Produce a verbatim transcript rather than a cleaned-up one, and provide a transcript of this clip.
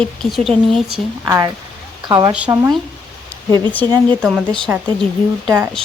কিছুটা নিয়েছি, আর খাওয়ার সময় ভেবেছিলাম যে তোমাদের সাথে রিভিউটা।